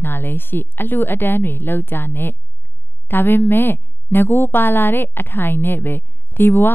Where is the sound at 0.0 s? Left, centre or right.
Left.